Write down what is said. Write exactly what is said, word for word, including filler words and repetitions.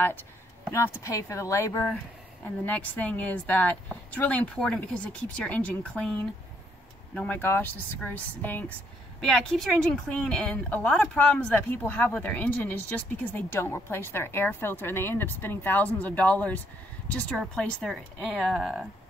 You don't have to pay for the labor. And the next thing is that it's really important because it keeps your engine clean. And oh my gosh, this screw stinks. But yeah, it keeps your engine clean, and a lot of problems that people have with their engine is just because they don't replace their air filter, and they end up spending thousands of dollars just to replace their uh,